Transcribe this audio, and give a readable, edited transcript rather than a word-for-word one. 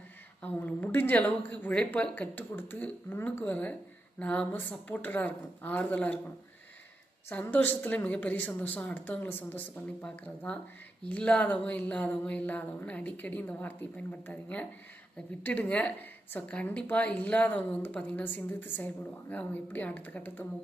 அவங்களுக்கு முடிஞ்ச அளவுக்கு உழைப்பை கற்றுக் கொடுத்து முன்னுக்கு வர நாம் சப்போர்ட்டடாக இருக்கணும், ஆறுதலாக இருக்கணும். சந்தோஷத்தில் மிகப்பெரிய சந்தோஷம் அடுத்தவங்களை சந்தோஷம் பண்ணி பார்க்குறது தான். இல்லாதவங்க இல்லாதவங்க இல்லாதவங்கன்னு அடிக்கடி இந்த வார்த்தையை பயன்படுத்தாதீங்க, அதை விட்டுடுங்க. ஸோ கண்டிப்பாக இல்லாதவங்க வந்து பார்த்திங்கன்னா சிந்தித்து செயல்படுவாங்க. அவங்க எப்படி அடுத்த கட்டத்தை மூவ்.